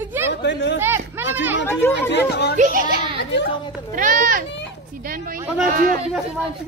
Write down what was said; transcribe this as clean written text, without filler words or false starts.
Sip, mana mana? Maju. Terus. Zidan poin. Maju, maju.